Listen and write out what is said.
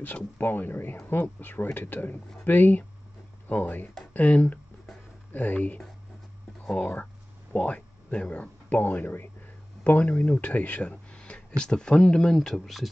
So binary. Oh, let's write it down. B-I-N-A-R-Y. There we are. Binary. Binary notation. It's the fundamentals.